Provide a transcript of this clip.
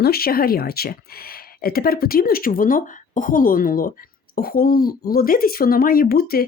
Воно ще гаряче. Тепер потрібно, щоб воно охолонуло. Охолодитись воно має бути.